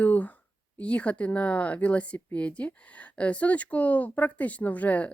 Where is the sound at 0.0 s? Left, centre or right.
Left.